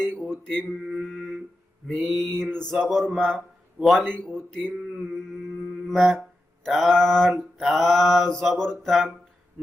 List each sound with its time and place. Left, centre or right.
0.1 s mantra: right
0.8 s mantra: centre
1.0 s a sound: centre
1.9 s mantra: centre
2.4 s a sound: centre
4.7 s mantra: centre
5.9 s mantra: centre